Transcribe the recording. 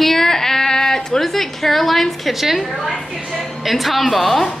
Here at, what is it, Caroline's Kitchen? Caroline's Kitchen. In Tomball.